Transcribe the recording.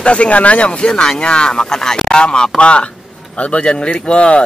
Kita sih nggak nanya, maksudnya nanya makan ayam apa. Mas Bos jangan ngelirik, Bos.